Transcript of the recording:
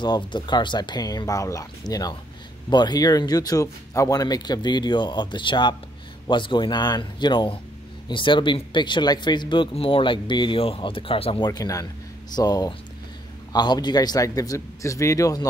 Of the cars I paint, blah, blah, you know. But here on YouTube, I want to make a video of the shop, what's going on, you know, instead of being picture like Facebook, more like video of the cars I'm working on. So I hope you guys like this video.